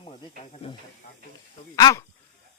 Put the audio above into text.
เอ้า